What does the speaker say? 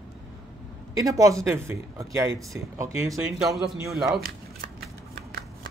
In a positive way, okay, I'd say. Okay, so in terms of new love,